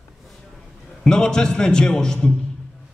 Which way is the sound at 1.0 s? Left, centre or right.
Centre.